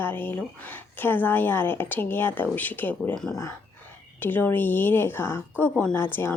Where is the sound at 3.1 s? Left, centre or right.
Centre.